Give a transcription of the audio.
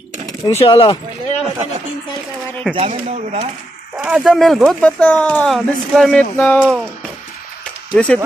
Inshallah. Jamil good, but this climate now, visit.